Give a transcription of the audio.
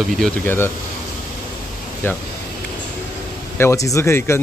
Video together. Yeah. 哎，我几时可以跟？